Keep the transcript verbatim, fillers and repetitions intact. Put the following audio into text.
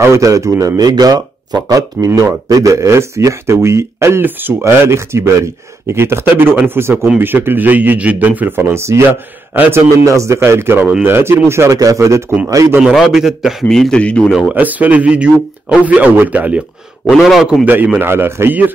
وثلاثون ميجا فقط، من نوع PDF، يحتوي ألف سؤال اختباري لكي تختبروا أنفسكم بشكل جيد جدا في الفرنسية. أتمنى أصدقائي الكرام أن هذه المشاركة أفادتكم. أيضا رابط التحميل تجدونه أسفل الفيديو أو في أول تعليق، ونراكم دائما على خير.